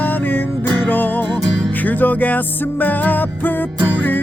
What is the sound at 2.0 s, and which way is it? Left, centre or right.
Music, left.